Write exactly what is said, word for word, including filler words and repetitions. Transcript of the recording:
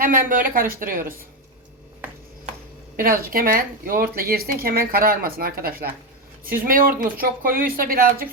Hemen böyle karıştırıyoruz. Birazcık hemen yoğurtla girsin ki hemen kararmasın arkadaşlar. Süzme yoğurdunuz çok koyuysa birazcık.